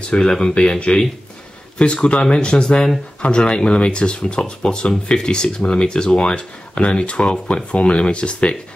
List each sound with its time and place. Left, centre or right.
0.0 s speech: centre